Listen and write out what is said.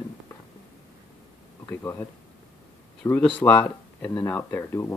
Okay, go ahead. Through the slot and then out there. Do it one.